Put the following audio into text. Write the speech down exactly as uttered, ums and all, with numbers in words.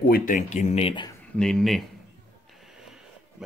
Kuitenkin, niin, niin, niin.